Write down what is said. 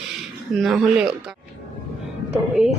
না হলে তো এই।